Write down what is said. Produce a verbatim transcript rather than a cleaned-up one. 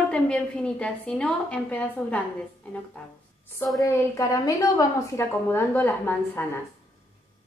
Corten bien finitas, si no en pedazos grandes, en octavos. Sobre el caramelo vamos a ir acomodando las manzanas.